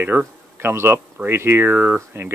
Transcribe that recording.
Comes up right here and